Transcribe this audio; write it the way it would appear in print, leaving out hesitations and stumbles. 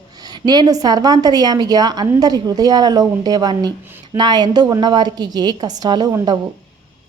నేను సర్వాంతర్యామిగా అందరి హృదయాలలో ఉండేవాణ్ణి. నా యందు ఉన్నవారికి ఏ కష్టాలు ఉండవు.